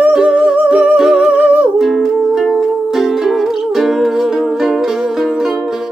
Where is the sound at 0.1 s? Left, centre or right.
Right.